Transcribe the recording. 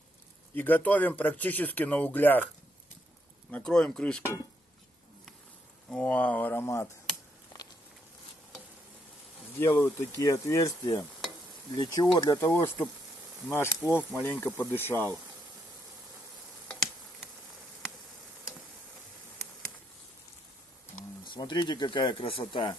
И готовим практически на углях. Накроем крышкой. Вау, аромат. Сделаю такие отверстия. Для чего? Для того, чтобы наш плов маленько подышал. Смотрите, какая красота.